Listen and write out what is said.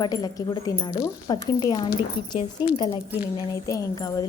పాటు లక్కీ కూడా తిన్నాడు. పక్కింటి ఆంటీకి ఇచ్చేసి ఇంకా లక్కీని నేనైతే ఇంకా.